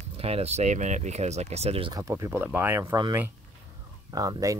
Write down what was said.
Kind of saving it because, like I said, there's a couple of people that buy them from me. They